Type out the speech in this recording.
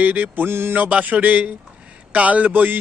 পুণ্য বাসরে কাল।